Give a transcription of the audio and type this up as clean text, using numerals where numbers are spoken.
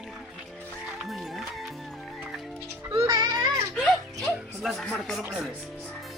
அம்மாட்ட சொல்லக்கூடாது.